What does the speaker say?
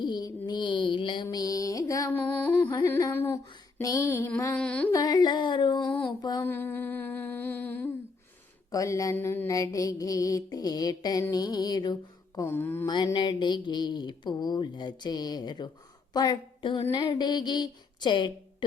నీలమేఘమోహనము నీ మంగళ రూపం. కొలను నడిగి తేట నీరు, కొమ్మ నడిగి పూల చేరు, పట్టు నడిగి చెట్టు.